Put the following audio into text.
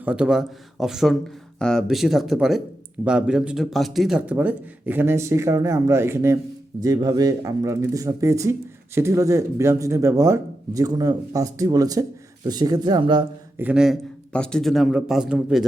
হয়তোবা অপশন বেশি থাকতে পারে বা বিরাম চিহ্নের পাঁচটিই থাকতে পারে এখানে। সেই কারণে আমরা এখানে যেভাবে আমরা নির্দেশনা পেয়েছি সেটি হলো যে বিরাম চিহ্নের ব্যবহার যে কোনো পাঁচটি বলেছে, তো সেক্ষেত্রে আমরা এখানে পাঁচটির জন্য আমরা 5 নম্বর পেয়ে যাব।